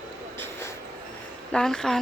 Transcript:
ร้านค้า